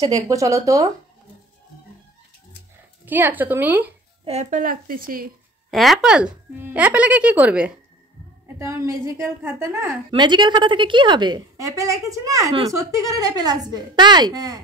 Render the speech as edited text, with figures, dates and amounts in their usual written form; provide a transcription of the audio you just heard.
দেখবো চলো তো, কি আঁকছো তুমি? অ্যাপেল আঁকতেছি। অ্যাপেল? অ্যাপেলকে কি করবে? এটা আমার ম্যাজিক্যাল খাতা না? ম্যাজিক্যাল খাতা থেকে কি হবে? অ্যাপেল এঁকেছি না, এটা সত্যিকারের অ্যাপেল আসবে। তাই? হ্যাঁ।